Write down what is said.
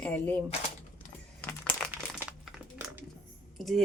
ഇലയും.